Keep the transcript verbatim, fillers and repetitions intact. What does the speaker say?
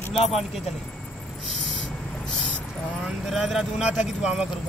दूल्हा बन के चले। अंदर इधर तू ना था कि तू आवा करूँ।